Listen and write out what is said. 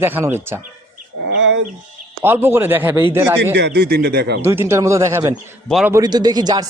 দেখানোর ইচ্ছা? অল্প করে দেখাবে ঈদের আগে। দুই তিনটে দেখাবো। দুই তিনটার মতো দেখাবেন। বরাবরই তো দেখি জার্সি।